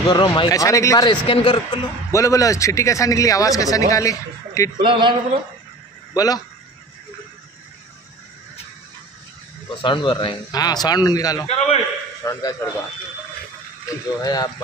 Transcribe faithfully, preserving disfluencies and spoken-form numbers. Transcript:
कर रहा हूँ माइक। और एक कैसा निकली? बार स्कैन कर लो। बोलो बोलो, चिट्ठी कैसा निकली, आवाज़ कैसा निकाली? टिट बोलो। वो साउंड भर रहे हैं। हाँ, साउंड निकालो। साउंड का छोड़ तो जो है आप।